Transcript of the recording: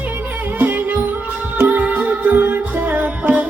แน่นอน แล้วจรจากไป